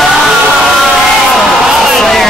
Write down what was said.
Slayer.